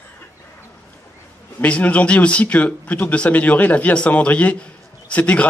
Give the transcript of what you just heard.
Mais ils nous ont dit aussi que, plutôt que de s'améliorer, la vie à Saint-Mandrier s'est dégradée.